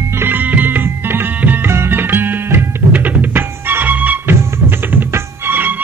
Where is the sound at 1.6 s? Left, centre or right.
Right.